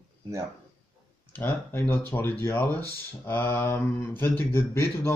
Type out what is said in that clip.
Ja. Ja, ik denk dat het wel ideaal is. Vind ik dit beter dan